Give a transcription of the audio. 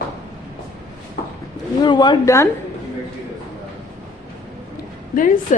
Your work done? There is